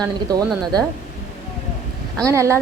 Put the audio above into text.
എനിക്ക് തോന്നുന്നത്. അങ്ങനെ അല്ലാതെ.